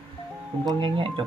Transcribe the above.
คุณก็แงะๆ